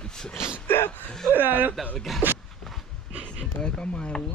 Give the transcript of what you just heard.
Hold on. Look like a my.